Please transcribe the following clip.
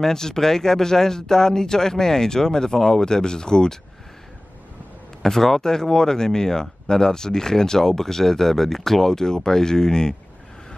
Mensen spreken, zijn ze het daar niet zo echt mee eens hoor. Met de van, oh, wat hebben ze het goed. En vooral tegenwoordig niet meer. Nadat ze die grenzen opengezet hebben, die klote Europese Unie.